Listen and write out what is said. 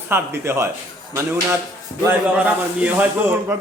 ছাড় দিতে হয়, মানে ওনার ওয়াইফ আবার আমার মেয়ে হয় তো।